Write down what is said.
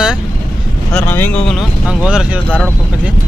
ಆದ್ರೆ ನಾವು ಹೆಂಗೆ ಹೋಗೋನು, ಹಂಗೆ ಹೋದ್ರೆ ಸೀದಾ ಧಾರವಾಡಕ್ಕೆ ಹೋಗ್ತೈತಿ.